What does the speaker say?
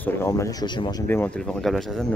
So'ragan obunachi shu mashina bemalol telefon qilib gaplashasiz.